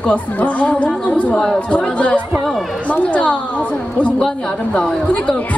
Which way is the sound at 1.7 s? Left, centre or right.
Left.